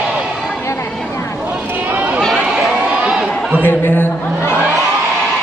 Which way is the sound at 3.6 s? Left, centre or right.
Left.